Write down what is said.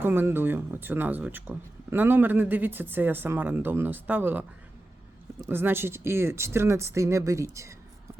Рекомендую оцю назвочку. На номер не дивіться, це я сама рандомно ставила. Значить, і 14-й не беріть.